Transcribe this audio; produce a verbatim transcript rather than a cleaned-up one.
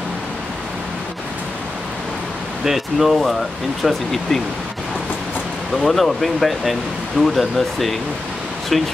There is no uh, interest in eating. The owner will bring back and do the nursing, syringe.